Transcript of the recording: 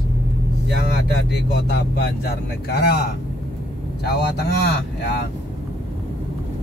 Yang ada di kota Banjarnegara, Jawa Tengah ya.